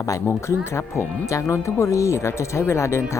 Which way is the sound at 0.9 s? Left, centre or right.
Left.